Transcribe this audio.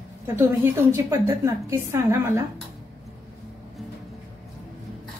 तर तुम्ही ही तुमची पद्धत नक्कीच सांगा मला.